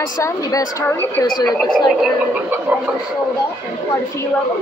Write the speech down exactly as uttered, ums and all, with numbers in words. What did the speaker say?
Some, you best hurry, because it looks like they're almost sold out. There are quite a few of them.